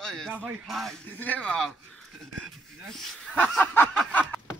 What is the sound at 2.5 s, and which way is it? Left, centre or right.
Snicker, centre.